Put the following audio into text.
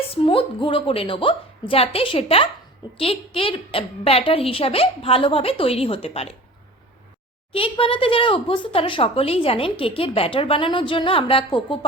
Smooth গুঁড়ো করে নেব, যাতে সেটা কেকের ব্যাটার হিসাবে ভালোভাবে তৈরি হতে পারে। কেক বানাতে যারা অভ্যস্ত তারা সকলেই জানেন কেকের ব্যাটার বানানোর জন্য আমরা কোকো